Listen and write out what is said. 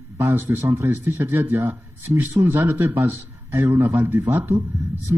Base 213 ity, satria dia tsy misy intsony zany atao hoe base aéronavale d'Ivato tsy.